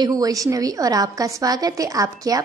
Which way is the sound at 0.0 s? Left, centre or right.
Right.